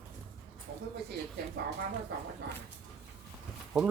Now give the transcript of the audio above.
ผมเพิ่งไปฉีดเข็มสองมาเมื่อ2 วันก่อน ผม